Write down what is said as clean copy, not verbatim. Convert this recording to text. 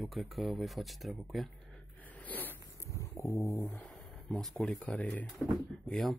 Eu cred că voi face treabă cu ea. Cu masculii care îi am.